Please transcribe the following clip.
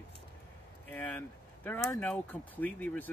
And there are no completely resistant.